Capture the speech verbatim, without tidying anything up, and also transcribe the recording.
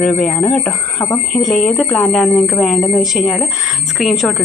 രൂപയാണ് കേട്ടോ. അപ്പം ഇതിലേത് പ്ലാന്റാണ് നിങ്ങൾക്ക് വേണ്ടതെന്ന് വെച്ച് കഴിഞ്ഞാൽ സ്ക്രീൻഷോട്ട്.